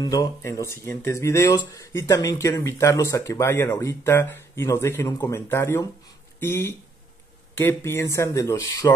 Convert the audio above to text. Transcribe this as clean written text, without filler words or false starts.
En los siguientes videos. Y también quiero invitarlos a que vayan ahorita y nos dejen un comentario y qué piensan de los shorts.